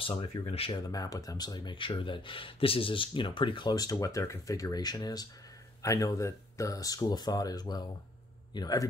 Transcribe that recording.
Someone if you were going to share the map with them, so they make sure that this is, you know, pretty close to what their configuration is. I know that the school of thought is, well, you know, everybody